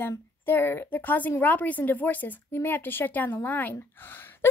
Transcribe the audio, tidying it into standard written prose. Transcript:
They're causing robberies and divorces. We may have to shut down the line. The